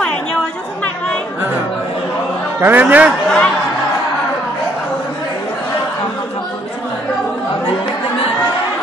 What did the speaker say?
Khỏe nhiều cho sức mạnh đây. Cảm ơn em nhé.